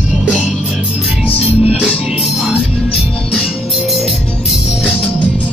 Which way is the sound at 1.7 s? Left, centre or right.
Centre.